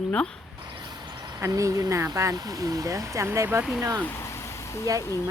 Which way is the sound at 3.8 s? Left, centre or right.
Right.